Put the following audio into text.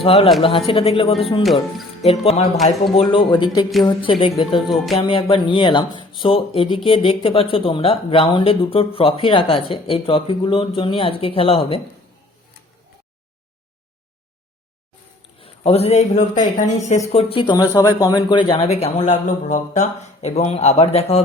ভালো লাগলো, হাসিটা দেখলে কত সুন্দর। এরপর আমার ভাইপো বললো ওদিকটা কি হচ্ছে দেখবে, তো ওকে আমি একবার নিয়ে এলাম। সো এদিকে দেখতে পাচ্ছ তোমরা গ্রাউন্ডে দুটো ট্রফি রাখা আছে, এই ট্রফিগুলোর জন্যই আজকে খেলা হবে। অবশ্যই এই ভ্লগটা এখানেই শেষ করছি। তোমরা সবাই কমেন্ট করে জানাবে কেমন লাগলো ভ্লগটা, এবং আবার দেখা হবে।